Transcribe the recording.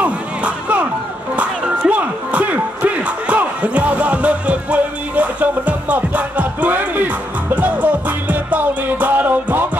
3 1 2 3 go. ညကလွတ်တဲ့ပွဲပြီးတဲ့အကြောင်းမနှက်မပြန်ကတွေးပြီးဘလက်ကော်ဖီလေးတောင်းနေတာတော့ခေါင်းက